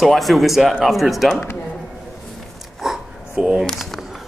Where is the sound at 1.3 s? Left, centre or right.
Left.